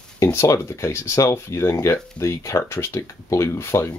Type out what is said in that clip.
Inside of the case itself, you then get the characteristic blue foam.